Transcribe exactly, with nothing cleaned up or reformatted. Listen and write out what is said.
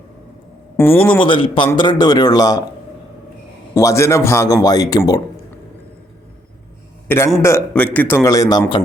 മൂന്ന് മുതൽ പന്ത്രണ്ട് വരെയുള്ള വചനഭാഗം വായിക്കുമ്പോൾ രണ്ട് വ്യക്തിത്വങ്ങളെ നാം കണ്ടു.